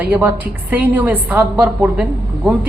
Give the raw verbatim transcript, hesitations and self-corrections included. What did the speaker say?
তাইয়্যিবা ঠিক সেই নিয়মে সাতবার পড়বেন। গুনতি।